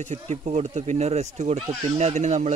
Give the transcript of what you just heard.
ചുറ്റിപ്പ് കൊടുത്തു, പിന്നെ റെസ്റ്റ് കൊടുത്തു, പിന്നെ അതിന് നമ്മൾ